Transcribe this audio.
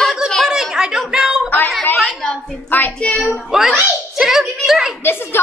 Chocolate pudding. I don't know. All right, ready? All right, 2, 1, 2, 3. This is.